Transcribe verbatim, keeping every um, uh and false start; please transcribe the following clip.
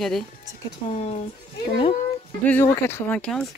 Regardez, c'est quatre-vingts... Combien? deux euros quatre-vingt-quinze.